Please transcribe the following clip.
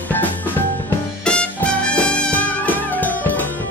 (no speech)